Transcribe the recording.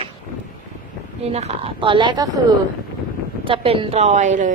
นี่นะคะ ตอนแรกก็คือ จะเป็นรอยเลย